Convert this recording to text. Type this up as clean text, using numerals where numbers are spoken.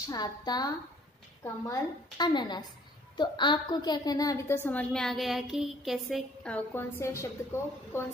छाता, कमल, अनानास। तो आपको क्या करना, अभी तो समझ में आ गया कि कैसे कौन से शब्द को कौन।